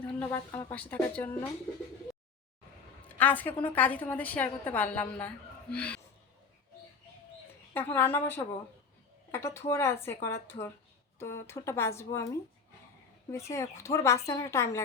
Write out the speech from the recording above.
ধন্যবাদ আমার পাশে থাকার জন্য। আজকে কোনো কাজই তোমাদের শেয়ার করতে পারলাম না। এখন রান্না বসাবো। একটা থোর আছে, করার থোর, তো থোরটা বাছবো আমি। বেছে থোর বাছতে অনেক টাইম লাগে।